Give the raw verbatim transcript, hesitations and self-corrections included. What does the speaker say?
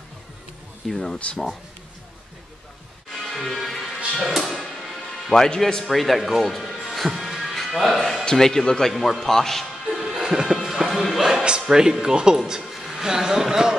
Even though it's small. Why did you guys spray that gold? What? To make it look like more posh? What? Spray gold. I don't know.